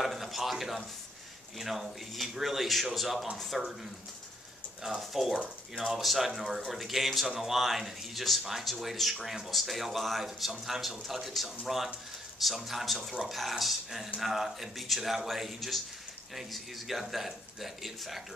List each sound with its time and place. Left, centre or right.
0.0 s a sound: centre
1.6 s speech: centre
4.9 s speech: centre
5.4 s speech: centre
5.9 s speech: centre